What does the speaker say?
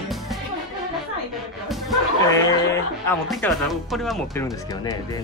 あ、持ってきたかった。これは持ってるんですけどね。